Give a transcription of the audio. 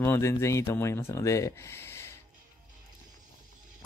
も全然いいと思いますので。